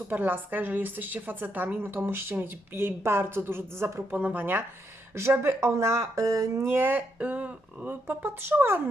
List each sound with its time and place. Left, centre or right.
0.1 s a woman's voice: right
4.2 s a woman's voice: right
5.1 s speech: right